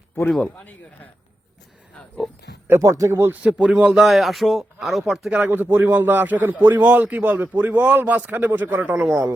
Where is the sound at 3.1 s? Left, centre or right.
Right.